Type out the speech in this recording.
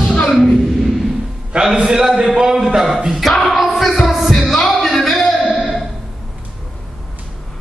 À lui. Car de cela dépend de ta vie. Car en faisant cela, bien-aimé,